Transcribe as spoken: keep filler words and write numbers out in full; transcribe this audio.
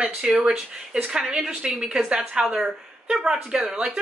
Too, which is kind of interesting because that's how they're they're brought together. Like,